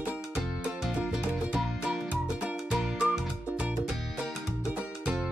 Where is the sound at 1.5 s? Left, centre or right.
Centre.